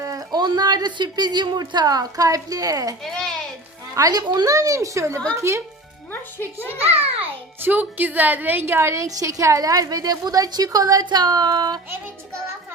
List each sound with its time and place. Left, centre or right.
0.0 s speech: right
3.0 s a sound: centre
3.9 s a child's voice: right
4.2 s speech: right
4.5 s a woman's voice: right
7.6 s a woman's voice: right
9.0 s a woman's voice: right
11.0 s speech: right